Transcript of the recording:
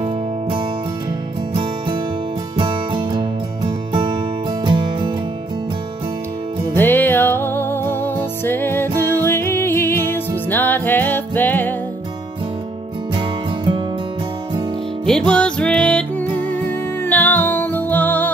Well, they all said Louise was not half bad. It was written on the wall.